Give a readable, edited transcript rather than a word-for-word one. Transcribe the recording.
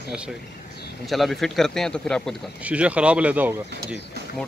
ऐसा ही। इंशाल्लाह अभी फिट करते हैं तो फिर आपको दिखाते हैं। शीशा ख़राब अलहदा होगा। जी।